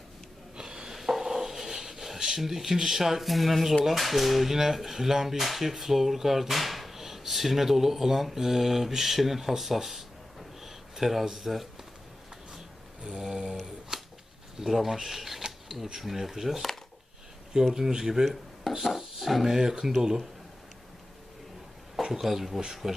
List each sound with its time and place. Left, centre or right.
0.5 s snort: centre
0.9 s dishes: centre
3.8 s speech: centre
13.0 s mantra: right
13.9 s a sound: centre
14.6 s speech: centre
17.7 s speech: centre
22.0 s speech: centre